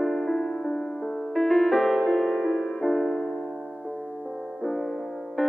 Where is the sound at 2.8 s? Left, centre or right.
Centre.